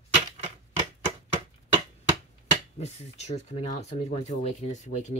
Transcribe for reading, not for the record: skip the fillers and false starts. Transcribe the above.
This is the truth coming out. Somebody's going through awakening. This awakening.